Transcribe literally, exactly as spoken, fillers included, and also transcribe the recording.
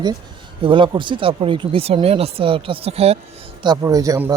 এগুলো করছি। তারপরে একটু বিশ্রাম নিয়ে নাস্তা টাস্তা খায় তারপরে এই যে আমরা।